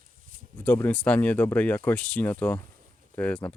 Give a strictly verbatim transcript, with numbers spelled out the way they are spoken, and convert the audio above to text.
W dobrym stanie, dobrej jakości, no to to jest naprawdę.